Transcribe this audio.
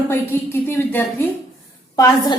पैकी किती विद्यार्थी पास झाले?